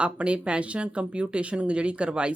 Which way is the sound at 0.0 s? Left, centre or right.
Right.